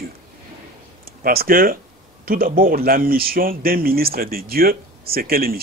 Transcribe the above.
Parce que, tout d'abord, la mission d'un ministre de Dieu, c'est quelle mission?